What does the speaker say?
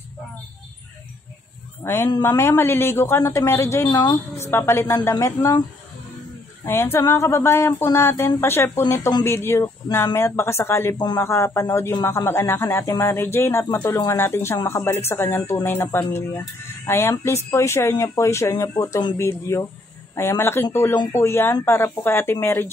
Ayun, mamaya maliligo ka, no, Ate Mary Jane, no? Tapos papalit ng damit, no? Ayan, sa mga kababayan po natin, pa-share po nitong video namin at baka sakali pong makapanood yung mga kamag-anakan ni Ate Mary Jane at matulungan natin siyang makabalik sa kanyang tunay na pamilya. Ayan, please po, i-share nyo po itong video. Ayan, malaking tulong po yan para po kay Ate Mary.